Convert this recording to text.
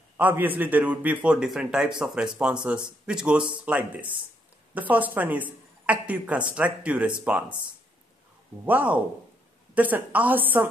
Obviously, there would be four different types of responses, which goes like this. The first one is active constructive response. Wow, that's an awesome